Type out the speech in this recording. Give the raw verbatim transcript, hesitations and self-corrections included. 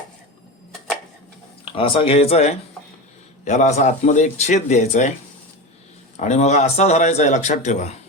असा घ्यायचा आहे, याला असा आतमध्ये एक छेद द्यायचा आहे आणि मग असा धरायचा आहे, लक्षात ठेवा.